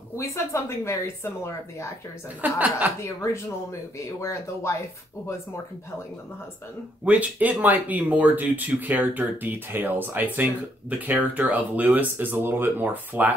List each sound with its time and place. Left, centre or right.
0.1 s speech: left
2.4 s speech: right
3.0 s speech: left
7.1 s speech: right